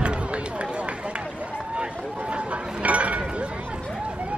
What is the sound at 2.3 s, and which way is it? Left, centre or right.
Chatter, right.